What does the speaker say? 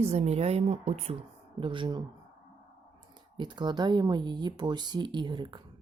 І заміряємо оцю довжину. Відкладаємо її по осі Y.